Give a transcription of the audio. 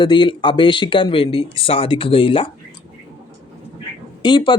പദ്ധതിയിൽ അപേക്ഷിക്കാൻ വേണ്ടി സാധിക്കുകയില്ല. ഈ